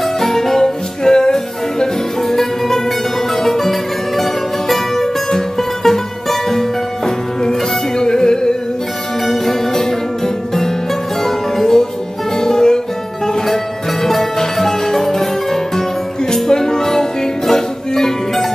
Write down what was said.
Não esquece de viver. Em silêncio, hoje morreu um poeta que espalhou rimas de